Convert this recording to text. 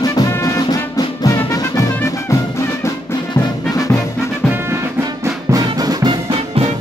(no speech)